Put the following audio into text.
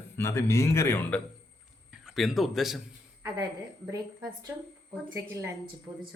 ഇന്നത്തെ മീൻകറിയുണ്ട്. അപ്പം എന്താ ഉദ്ദേശം? അതായത് ബ്രേക്ക്ഫാസ്റ്റും ഉച്ചയ്ക്ക് ലഞ്ച്.